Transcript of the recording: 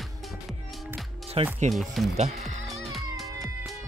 철길이 있습니다.